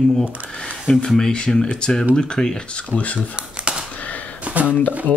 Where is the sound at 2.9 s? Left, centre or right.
Left.